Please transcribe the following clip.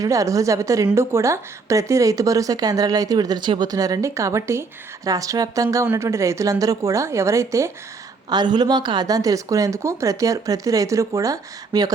అర్హుల జాబితా రెండు కూడా ప్రతి రైతు భరోసా కేంద్రాల్లో అయితే విడుదల చేయబోతున్నారండి. కాబట్టి రాష్ట్ర వ్యాప్తంగా ఉన్నటువంటి రైతులందరూ కూడా ఎవరైతే అర్హులమా కాదా అని తెలుసుకునేందుకు ప్రతి రైతులు కూడా మీ యొక్క